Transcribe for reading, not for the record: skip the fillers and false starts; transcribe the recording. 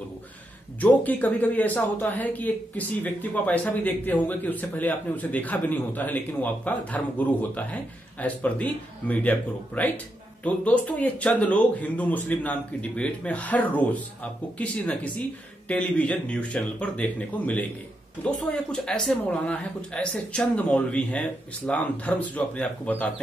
जो कि कभी कभी ऐसा होता है कि एक किसी व्यक्ति को आप ऐसा भी देखते होंगे कि उससे पहले आपने उसे देखा भी नहीं होता है, लेकिन वो आपका धर्म गुरु होता है as per the media group, right. तो दोस्तों, ये चंद लोग हिंदू मुस्लिम नाम की डिबेट में हर रोज आपको किसी न किसी television news channel पर देखने को मिलेंगे। तो दोस्तों, ये कुछ ऐसे मौलाना है, कुछ ऐसे चंद मौलवी हैं इस्लाम धर्म से जो अपने आप को बताते।